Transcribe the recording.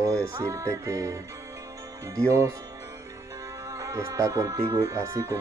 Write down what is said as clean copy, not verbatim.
Decirte que Dios está contigo así como.